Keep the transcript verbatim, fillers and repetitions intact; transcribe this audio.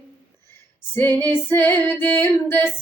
Seni sevdim de.